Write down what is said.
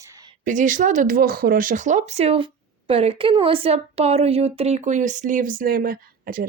Підійшла до двох хороших хлопців, перекинулася парою трійкою слів з ними, а через